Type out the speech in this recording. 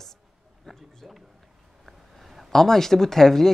Ama işte bu tevriye.